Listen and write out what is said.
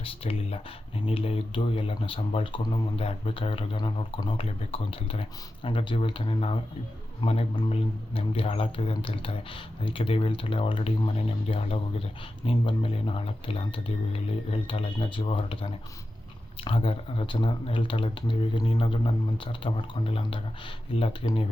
ಪರಿಸ್ಥಿತಿಯಲ್ಲಿಲ್ಲ, ನೀನು ಇಲ್ಲೇ ಇದ್ದು ಎಲ್ಲನ ಸಂಭಾಳಿಸ್ಕೊಂಡು ಮುಂದೆ ಆಗಬೇಕಾಗಿರೋದನ್ನು ನೋಡ್ಕೊಂಡು ಹೋಗಲೇಬೇಕು ಅಂತ ಹೇಳ್ತಾರೆ. ಆಗ ಜೀವ ಹೇಳ್ತಾನೆ, ನಾವು ಮನೆಗೆ ಬಂದಮೇಲೆ ನೆಮ್ಮದಿ ಹಾಳಾಗ್ತಿದೆ ಅಂತ ಹೇಳ್ತಾರೆ. ಅದಕ್ಕೆ ದೇವಿ ಹೇಳ್ತಾಳೆ, ಆಲ್ರೆಡಿ ಮನೆ ನೆಮ್ಮದಿ ಹಾಳಾಗೋಗಿದೆ, ನೀನು ಬಂದಮೇಲೆ ಏನೂ ಹಾಳಾಗ್ತಿಲ್ಲ ಅಂತ ದೇವಿ ಹೇಳ್ತಾಳೆ. ಅದನ್ನ ಜೀವ ಹೊರಡ್ತಾನೆ. ಆಗ ರಚನಾ ಹೇಳ್ತಾಳೆ ದೇವಿಗೆ, ನೀನಾದರೂ ನನ್ನ ಮನಸ್ಸು ಅರ್ಥ ಮಾಡ್ಕೊಂಡಿಲ್ಲ ಅಂದಾಗ, ಇಲ್ಲ ಅದಕ್ಕೆ ನೀವು.